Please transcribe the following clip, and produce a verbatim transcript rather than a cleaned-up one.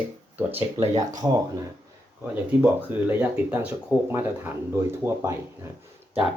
ตรวจเช็คระยะท่อนะก็อย่างที่บอกคือระยะติดตั้งชักโครกมาตรฐานโดยทั่วไปนะจาก